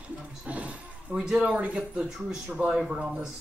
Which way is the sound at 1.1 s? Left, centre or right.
Centre.